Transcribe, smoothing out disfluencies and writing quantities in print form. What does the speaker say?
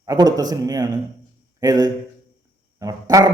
ആ കൊടുത്ത സിനിമയാണ് ഏത്? നമ്മുടെ.